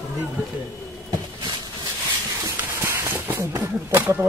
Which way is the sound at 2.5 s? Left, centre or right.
Right.